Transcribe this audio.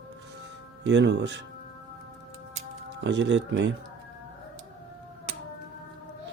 Yönü var. Acele etmeyin.